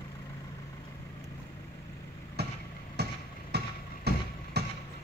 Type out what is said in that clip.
(no speech)